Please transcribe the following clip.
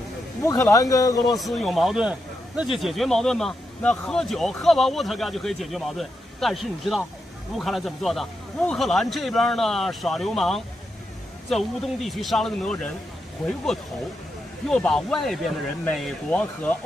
乌克兰跟俄罗斯有矛盾，那就解决矛盾吗？那喝酒喝完沃特嘎就可以解决矛盾。但是你知道乌克兰怎么做的？乌克兰这边呢耍流氓，在乌东地区杀了那么多人，回过头又把外边的人，美国和。